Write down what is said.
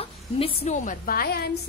misnomer. Why I am